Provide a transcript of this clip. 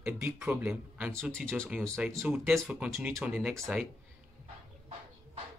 a big problem and so tedious on your site. So we'll test for continuity on the next site.